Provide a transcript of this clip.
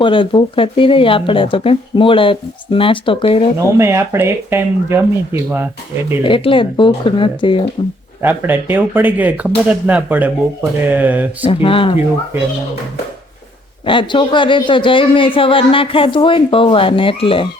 બપોરે ભૂખ હતી રહી આપણે તો કે મોડા નાસ્તો કર્યો હતો. અમે આપણે એક ટાઈમ જમી હતી વા એડિલેડ. એટલે જ ભૂખ નથી. આપણે ટેવ પડી ગઈ, ખબર જ ના પડે બપોરે સ્કીપ થયું કે નહીં. આ છોકરી તો જઈમે સવાર ના ખાધું હોય ને પૌવાને એટલે.